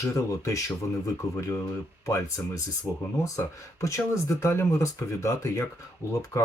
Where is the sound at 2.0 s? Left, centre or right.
Left.